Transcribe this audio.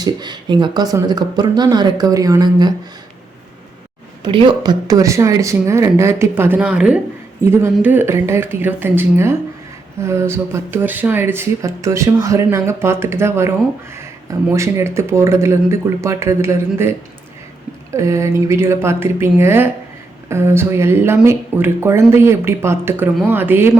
எங்கள் அக்கா சொன்னதுக்கப்புறம் தான் நான் ரெக்கவரி ஆனேங்க. எப்படியோ 10 வருஷம் ஆயிடுச்சுங்க. 2016, இது வந்து 2025ங்க. ஸோ 10 வருஷம் ஆயிடுச்சு. 10 வருஷமாக அவரை நாங்கள் பார்த்துட்டு தான் வரோம். மோஷன் எடுத்து போடுறதுலேருந்து குளிப்பாட்டுறதுலேருந்து நீங்கள் வீடியோவில் பார்த்துருப்பீங்க. ஸோ எல்லாமே ஒரு குழந்தைய எப்படி பார்த்துக்கிறோமோ அதே.